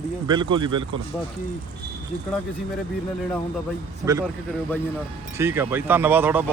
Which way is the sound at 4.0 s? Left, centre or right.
Centre.